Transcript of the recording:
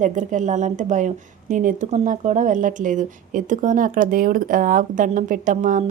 దగ్గరికి వెళ్ళాలంటే భయం. నేను ఎత్తుకున్నా కూడా వెళ్ళట్లేదు. ఎత్తుకొని అక్కడ దేవుడు ఆవుకు దండం పెట్టమ్మా.